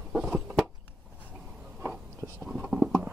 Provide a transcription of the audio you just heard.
Just.